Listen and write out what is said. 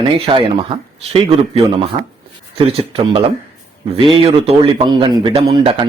கணேசாய நமஹ. ஸ்ரீ குருப்யோ நமஹ. திருச்சிற்றம்பலம். வேயுறு தோழி பங்கன் விடமுண்ட.